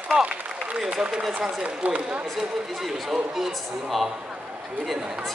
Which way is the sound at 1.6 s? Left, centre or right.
Right.